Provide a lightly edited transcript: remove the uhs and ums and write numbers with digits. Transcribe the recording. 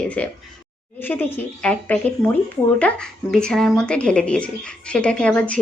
এসে দেখি এক প্যাকেট মুড়ি পুরোটা বিছানার মধ্যে ঢেলে দিয়েছে। সেটাকে আবার।